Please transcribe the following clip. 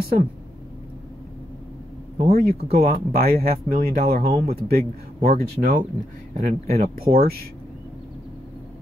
Awesome. Or you could go out and buy a $500,000 home with a big mortgage note and a Porsche.